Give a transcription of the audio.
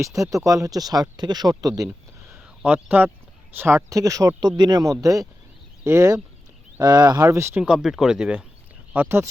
স্থায়িত্বকাল হচ্ছে 60 থেকে 70 দিন, অর্থাৎ 60 থেকে 70 দিনের মধ্যে এ হারভেস্টিং কমপ্লিট করে দিবে। অর্থাৎ।